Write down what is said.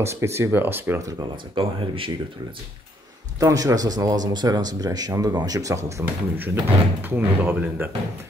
Qaz peçi və aspirator qalacaq. Qalan hər bir şey götürüləcək. Danışıq əsasında lazım olsa hər hansı bir əşyanı da danışıb saxlatmaq mümkündür. Pul müqabilində.